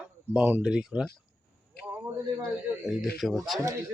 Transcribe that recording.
Boundary করা, এই দেখতে পাচ্ছেন।